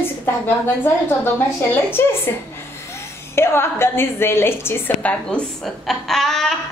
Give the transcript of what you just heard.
Disse que tava bem organizado, eu tô mexendo Letícia. Eu organizei, Letícia bagunçou.